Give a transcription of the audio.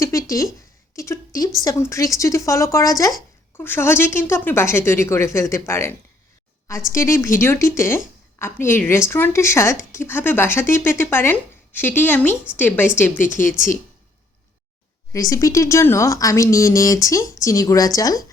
রেসিপিটি কিছু টিপস এবং ট্রিক্স যদি ফলো করা যায়, খুব সহজেই কিন্তু আপনি বাসায় তৈরি করে ফেলতে পারেন। আজকের এই ভিডিওটিতে আপনি এই রেস্টুরেন্টের স্বাদ কীভাবে বাসাতেই পেতে পারেন সেটি আমি step by step দেখিয়েছি। রেসিপিটির জন্য আমি নিয়ে নিয়েছি চিনি গুঁড়া চাল।